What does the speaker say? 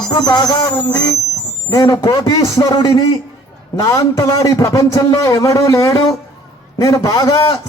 డబ్బు బాగా ఉంది, నేను కోటీశ్వరుడిని, నా అంతవాడి ప్రపంచంలో ఎవడూ లేడు, నేను బాగా